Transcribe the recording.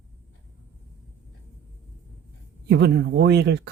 이번에는 오일을.